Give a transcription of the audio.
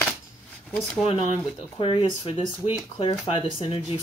What's going on with Aquarius for this week? Clarify this energy.